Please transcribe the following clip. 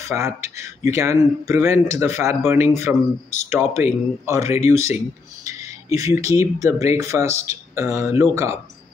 Fat, you can prevent the fat burning from stopping or reducing if you keep the breakfast low carb.